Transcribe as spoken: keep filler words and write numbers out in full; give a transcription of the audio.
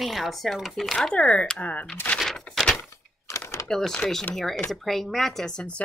Anyhow, so the other um, illustration here is a praying mantis. And so